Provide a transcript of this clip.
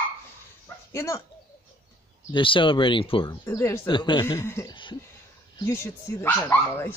You know, They're celebrating Purim. They're celebrating. You should see this animal. I